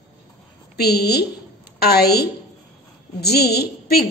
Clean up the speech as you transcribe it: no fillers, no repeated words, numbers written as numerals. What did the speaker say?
P I G, pig.